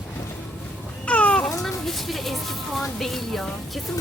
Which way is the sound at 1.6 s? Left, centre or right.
Centre.